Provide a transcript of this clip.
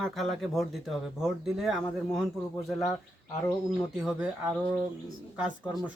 খালাকে vote দিতে হবে। Vote দিলে আমাদের মোহনপুর উপজেলা আরও উন্নতি হবে, আরও কাজকর্ম।